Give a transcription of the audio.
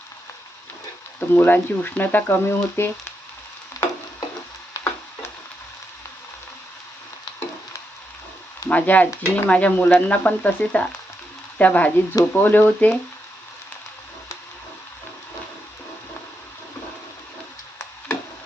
तर मुलांची उष्णता कमी होते. माझ्या आजीने माझ्या मुलांना पण तसेच त्या भाजीत झोपवले होते.